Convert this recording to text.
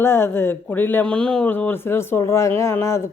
அது கொடி லெமன்னு ஒரு சிலர் சொல்கிறாங்க. ஆனால் அது.